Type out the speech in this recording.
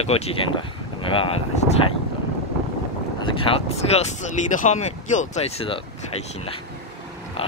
过几天吧，没办法了，太热了。但是看到这个胜利的画面，又再次的开心了。好。